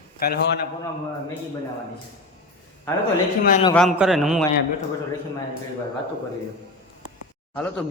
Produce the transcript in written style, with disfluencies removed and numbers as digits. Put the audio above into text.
કાલે હવાના પોરમાં મેગી બનાવવાની છે. હાલો તો લેખીમાં એનું કામ કરે ને હું અહીંયા બેઠો બેઠો લેખીમાં ઘણી વાર વાતો કરી લઉં. હાલો તો.